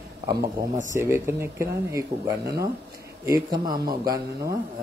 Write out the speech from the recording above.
අම්මා කොහොමද සේවය කරන එක්කෙනානේ, ඒක උගන්වනවා. ඒකම අම්මා උගන්වනවා.